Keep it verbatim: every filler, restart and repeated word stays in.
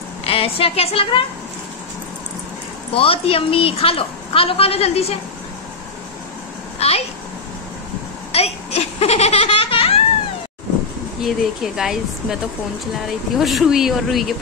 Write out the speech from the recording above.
ऐसा कैसा लग रहा है? बहुत ही यम्मी। खा लो खा लो खा लो जल्दी से। आई आई। ये देखिए गाइस, मैं तो फोन चला रही थी और रूही और रूही के।